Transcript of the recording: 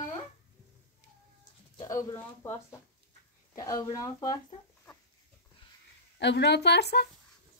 تا ابرام پارسا. تا ابرام پارسا. ابرام پارسا.